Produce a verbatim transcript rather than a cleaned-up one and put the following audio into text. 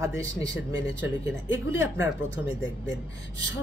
আদেশ নিষেধ মেনে চলে কিনা, এগুলি আপনারা প্রথমে দেখবেন। সব।